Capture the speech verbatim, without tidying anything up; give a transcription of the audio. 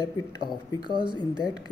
Tap it off, because in that